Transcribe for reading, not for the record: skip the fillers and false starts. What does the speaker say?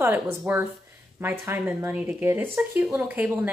Thought it was worth my time and money to get. It's a cute little cable net.